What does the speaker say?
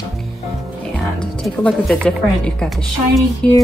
And take a look at the different, you've got the shiny here.